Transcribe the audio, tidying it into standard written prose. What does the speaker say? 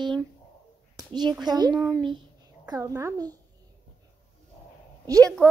Qual é o nome? Qual é o nome? De.